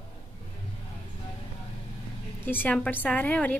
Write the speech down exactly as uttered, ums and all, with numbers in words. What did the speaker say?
ये श्याम प्रसार है और ये।